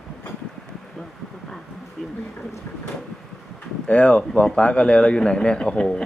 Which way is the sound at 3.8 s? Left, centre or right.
Centre.